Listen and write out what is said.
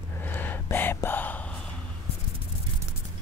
メンバー。